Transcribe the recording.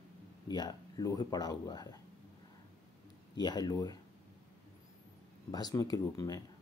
या लोहे पड़ा हुआ है। यह लोहे भस्म के रूप में।